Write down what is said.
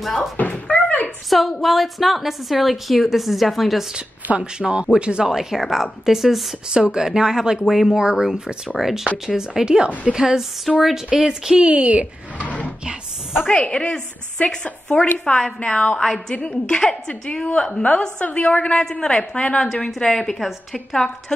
Well, perfect. So while it's not necessarily cute, this is definitely just functional, which is all I care about. This is so good. Now I have like way more room for storage, which is ideal because storage is key. Yes. Okay, it is 6:45 now. I didn't get to do most of the organizing that I planned on doing today because TikTok took